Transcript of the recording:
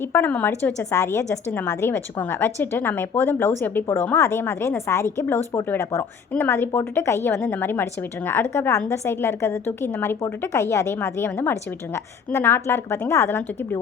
இப்போ நம்ம மடிச்சு வச்ச சாரியை ஜஸ்ட் இந்த மாதிரி வச்சுக்கோங்க. வச்சுட்டு நம்ம எப்போதும் ப்ளவுஸ் எப்படி போடுவோமோ அதே மாதிரி இந்த சாரிக்கு ப்ளவுஸ் போட்டு விட போகிறோம். இந்த மாதிரி போட்டுட்டு கையை வந்து இந்த மாதிரி மடிச்சு விட்டுருங்க. அதுக்கப்புறம் அந்த சைடில் இருக்கிறத தூக்கி இந்த மாதிரி போட்டுட்டு கையை அதே மாதிரியே வந்து மடிச்சு விட்டுருங்க. இந்த நாட்டெலாம் இருக்குது பார்த்தீங்களா, அதெல்லாம் தூக்கி இப்படி.